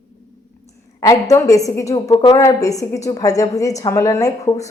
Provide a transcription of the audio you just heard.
একদম বেশি কিছু উপকরণ আর বেশি কিছু ভাজাভুজির ঝামেলা নেই, খুব।